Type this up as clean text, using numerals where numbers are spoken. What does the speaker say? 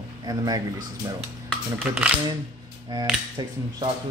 And the mag release is metal. I'm gonna put this in and take some shots with.